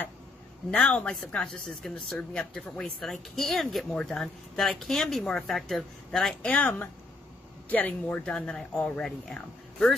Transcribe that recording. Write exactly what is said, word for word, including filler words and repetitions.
Now my subconscious is gonna serve me up different ways that I can get more done, that I can be more effective, that I am getting more done than I already am. Versus